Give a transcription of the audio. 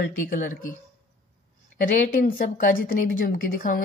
Multi colour की। Rate in सब का जितने भी झुमके दिखाऊंगी।